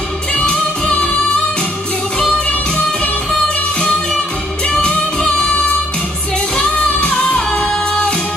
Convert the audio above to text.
Любов, любов, любов, любов, любов, любов, це.